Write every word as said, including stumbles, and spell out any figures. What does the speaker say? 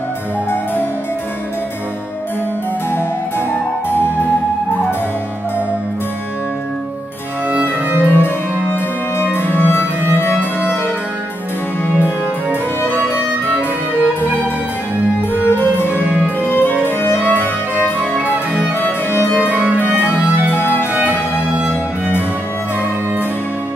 (no speech)